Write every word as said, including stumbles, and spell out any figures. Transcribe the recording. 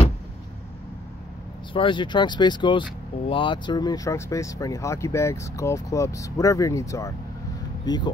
As far as your trunk space goes, lots of room in your trunk space for any hockey bags, golf clubs, whatever your needs are. Vehicle